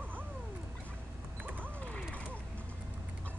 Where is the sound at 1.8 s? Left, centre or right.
Centre.